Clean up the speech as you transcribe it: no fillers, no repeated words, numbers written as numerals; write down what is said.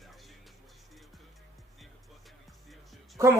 Come